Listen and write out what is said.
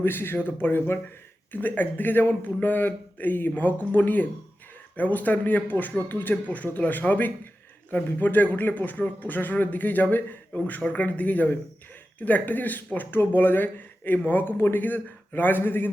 বেশি সেটা তো পরের ব্যাপার। কিন্তু একদিকে যেমন এই মহাকুম্ভ নিয়ে ব্যবস্থা নিয়ে প্রশ্ন তুলছেন, প্রশ্ন তোলা স্বাভাবিক, কারণ বিপর্যয় ঘটলে প্রশ্ন প্রশাসনের দিকেই যাবে এবং সরকারের দিকেই যাবে। কিন্তু একটা জিনিস স্পষ্ট বলা যায়, এই মহাকুম্ভ নিয়ে কিন্তু রাজনীতি কিন্তু।